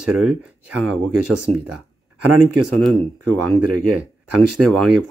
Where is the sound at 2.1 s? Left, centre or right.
Right.